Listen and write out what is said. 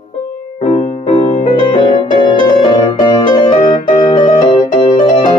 (no speech)